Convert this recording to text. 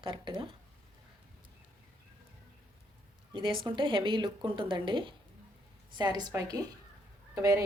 కరెక్ట్గా. ఇది వేసుకుంటే హెవీ లుక్ ఉంటుందండి శారీస్ పైకి. వేరే.